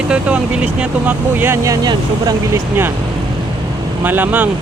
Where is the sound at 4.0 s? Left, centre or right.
Right.